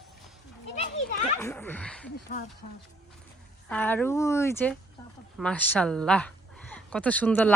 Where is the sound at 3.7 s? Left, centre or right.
Centre.